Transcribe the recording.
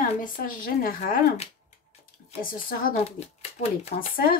Un message général, et ce sera donc pour les cancers.